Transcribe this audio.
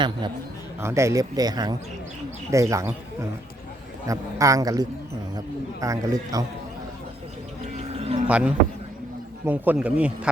ามครับเอาได้เล็บได้หาง ได้หลัง นะครับอ่างกันลึกครับอ่างกันลึกเอา ขวัญ มงคลก็มีทับ